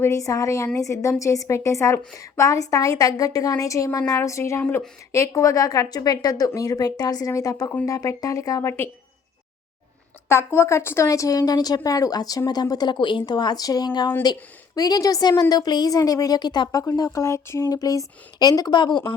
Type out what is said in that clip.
సారే అన్నీ సిద్ధం చేసి పెట్టేశారు. వారి స్థాయి తగ్గట్టుగానే చేయమన్నారు శ్రీరాములు. ఎక్కువగా ఖర్చు పెట్టొద్దు, మీరు పెట్టాల్సినవి తప్పకుండా పెట్టాలి కాబట్టి తక్కువ ఖర్చుతోనే చేయండి అని చెప్పాడు. అచ్చమ్మ దంపతులకు ఎంతో ఆశ్చర్యంగా ఉంది. వీడియో చూసే ముందు ప్లీజ్ అండి, వీడియోకి తప్పకుండా ఒక లైక్ చేయండి ప్లీజ్. ఎందుకు బాబు? మా